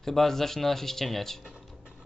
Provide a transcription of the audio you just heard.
Chyba zaczyna się ściemniać.